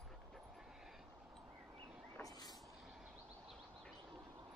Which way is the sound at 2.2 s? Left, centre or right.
Left.